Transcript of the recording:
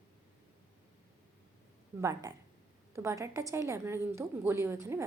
Butter. তো বাটারটা চাইলে আপনারা কিন্তু গলিয়েও এখানে।